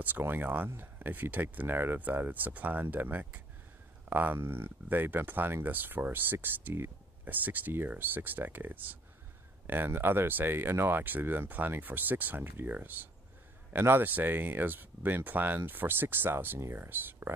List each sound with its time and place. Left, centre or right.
0.0 s speech: right